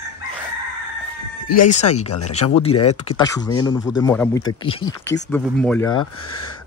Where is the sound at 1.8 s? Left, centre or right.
Left.